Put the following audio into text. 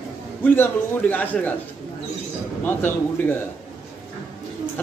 Weligaa ma lagu dhiga cashirkaas? Maanta lagu dhigayaa.